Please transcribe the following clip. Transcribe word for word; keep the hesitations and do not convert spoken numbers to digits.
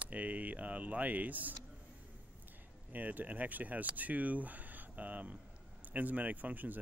A uh, lyase. It, it actually has two um, enzymatic functions.